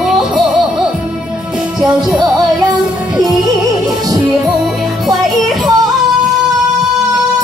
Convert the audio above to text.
就这样一去不回头。